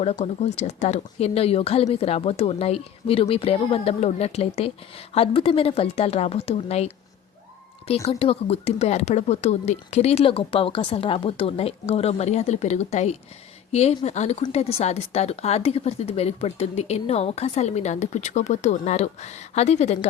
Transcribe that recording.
కూడా కొనుగోలు చేస్తారు. ఎన్నో యోగాలు మీకు రాబోతూ ఉన్నాయి. మీరు మీ ప్రేమ బంధంలో ఉన్నట్లయితే అద్భుతమైన ఫలితాలు రాబోతూ ఉన్నాయి. మీకంటూ ఒక గుర్తింపు ఏర్పడబోతూ ఉంది. కెరీర్లో గొప్ప అవకాశాలు రాబోతూ ఉన్నాయి. గౌరవ మర్యాదలు పెరుగుతాయి. ఏం అనుకుంటే అది సాధిస్తారు. ఆర్థిక పరిస్థితి మెరుగుపడుతుంది. ఎన్నో అవకాశాలు మీరు అందిపుచ్చుకోబోతూ ఉన్నారు. అదేవిధంగా.